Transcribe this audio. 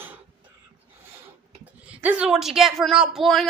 This is what you get for not blowing